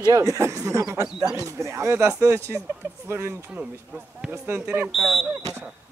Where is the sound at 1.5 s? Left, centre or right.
Right.